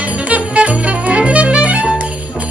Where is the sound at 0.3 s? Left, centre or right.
Right.